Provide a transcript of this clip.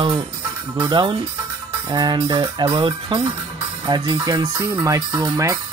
Now go down and about phone. As you can see, Micromax.